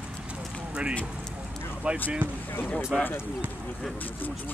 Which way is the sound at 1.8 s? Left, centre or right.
Right.